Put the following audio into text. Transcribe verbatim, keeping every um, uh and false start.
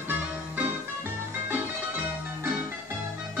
(no speech)